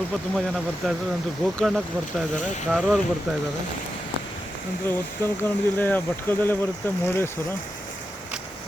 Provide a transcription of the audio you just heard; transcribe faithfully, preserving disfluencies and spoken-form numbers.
ಸ್ವಲ್ಪ ತುಂಬ ಜನ ಬರ್ತಾ ಇದ್ದಾರೆ. ನಂತರ ಗೋಕರ್ಣಕ್ಕೆ ಬರ್ತಾ ಇದ್ದಾರೆ, ಕಾರವಾರ ಬರ್ತಾ ಇದ್ದಾರೆ. ನಂತರ ಉತ್ತರ ಕನ್ನಡ ಜಿಲ್ಲೆಯ ಭಟ್ಕಳದಲ್ಲೇ ಬರುತ್ತೆ ಮುರುಡೇಶ್ವರ.